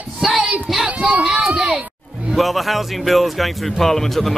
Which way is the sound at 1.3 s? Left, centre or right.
Right.